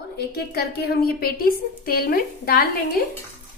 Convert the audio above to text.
एक एक करके हम ये पेटीज तेल में डाल लेंगे।